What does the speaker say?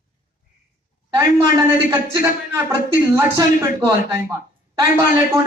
Time bond అనేది ఖచ్చితమైన ప్రతి లక్ష్యాన్ని పెట్టుకోవాలి. టైం బాండ్ లేకుండా.